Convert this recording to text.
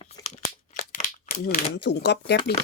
อื้อหือถุงก๊อบแก๊บดี